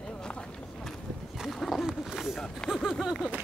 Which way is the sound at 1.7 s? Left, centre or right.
Centre.